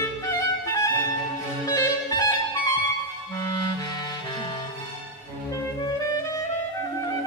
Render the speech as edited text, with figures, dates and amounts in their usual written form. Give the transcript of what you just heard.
(no speech)